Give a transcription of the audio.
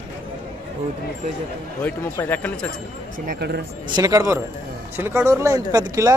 1.30 చెప్పు. 1.30. ఎక్కడి నుంచి వచ్చింది? చిన్నకడూరు. చిన్నకడబూరు. చిన్నకడూరులో ఇంత పెద్ద కిలా.